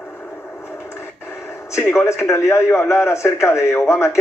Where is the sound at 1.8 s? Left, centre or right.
Left.